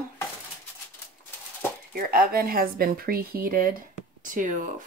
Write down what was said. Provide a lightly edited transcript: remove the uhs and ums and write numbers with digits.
Your oven has been preheated to